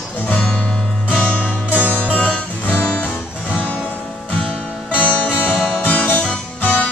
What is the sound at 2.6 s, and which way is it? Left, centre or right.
Music, left.